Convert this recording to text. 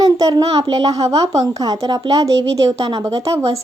नंतर ना आपल्याला हवा पंखा, तर आपल्या देवी देवतांना बघा आता.